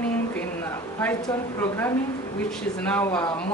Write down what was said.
In Python programming, which is now.